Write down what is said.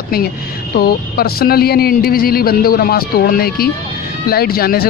नहीं है। तो पर्सनली यानी इंडिविजुअली बंदे को नमाज़ तोड़ने की लाइट जाने से।